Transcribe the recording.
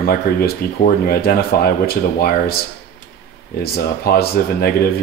Micro USB cord and you identify which of the wires is positive and negative.